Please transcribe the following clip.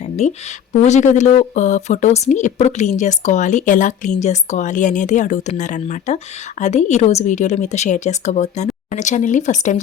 అండి. పూజ గదిలో ఫొటోస్ని ఎప్పుడు క్లీన్ చేసుకోవాలి, ఎలా క్లీన్ చేసుకోవాలి అనేది అడుగుతున్నారనమాట. అదే ఈరోజు వీడియోలో మీతో షేర్ చేసుకోబోతున్నాను. మన ఛానల్ని ఫస్ట్ టైం